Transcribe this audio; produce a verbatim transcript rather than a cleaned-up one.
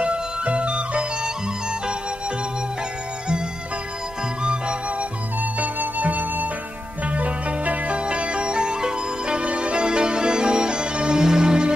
(no speech)